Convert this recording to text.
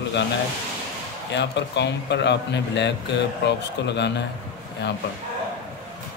लगाना है। यहाँ पर कॉम पर आपने ब्लैक प्रॉप्स को लगाना है यहाँ पर।